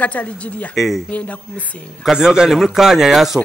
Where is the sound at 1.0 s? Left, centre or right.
Left.